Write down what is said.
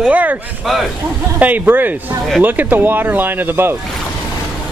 Works. Hey, Bruce, look at the water line of the boat.